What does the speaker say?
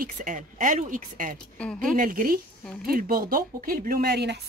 XL، L و XL. كاينه ال gris، كاين البوردو، وكاين ال bleu marine.